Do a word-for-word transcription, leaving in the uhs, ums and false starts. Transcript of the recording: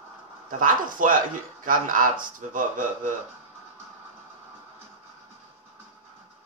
Da war doch vorher hier gerade ein Arzt. W, w, w, w.